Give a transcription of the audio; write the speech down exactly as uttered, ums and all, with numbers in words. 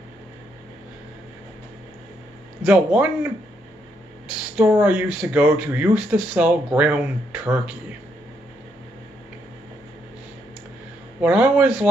The one store I used to go to used to sell ground turkey. When I was